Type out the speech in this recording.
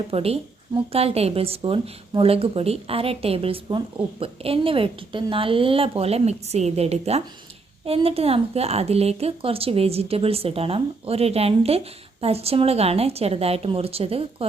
പൊടി, 3/4 table spoon മുളക് പൊടി, 1/2 ടേബിൾ സ്പൂൺ ഉപ്പ് എന്നിവ ഇട്ടിട്ട് നല്ല പോലെ മിക്സ് ചെയ്തെടുക്കുക. എന്നിട്ട് നമുക്ക് അതിലേക്ക് കുറച്ച് വെജിറ്റബിൾസ് ഇടണം. ഒരു 2 പച്ചമുളകാണ് ചെറുതായിട്ട് മുറിച്ചത്.